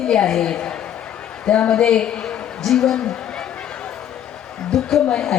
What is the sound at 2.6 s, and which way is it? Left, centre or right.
Speech, centre.